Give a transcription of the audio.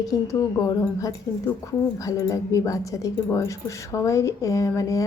কিন্তু গরম ভাত কিন্তু খুব ভালো লাগবে, বাচ্চা থেকে বয়স্ক সবাই মানে।